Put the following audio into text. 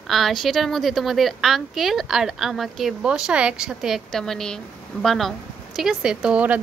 আর সেটার মধ্যে তোমাদের আঙ্কেল আর আমাকে বসা একসাথে একটা মানে বানাও, ঠিক আছে? তো ওরা।